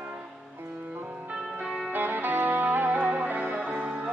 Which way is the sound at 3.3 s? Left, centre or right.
Right.